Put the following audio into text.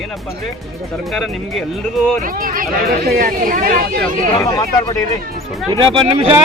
ಏನಪ್ಪ ಅಂದ್ರೆ ಸರ್ಕಾರ ನಿಮ್ಗೆ ಎಲ್ರಿಗೂ ನಿಮಿಷ.